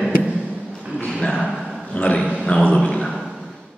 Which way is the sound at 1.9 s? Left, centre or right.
Left.